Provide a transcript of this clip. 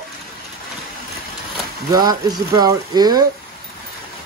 That is about it.